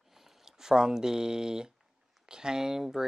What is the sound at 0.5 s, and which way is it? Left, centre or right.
Speech, centre.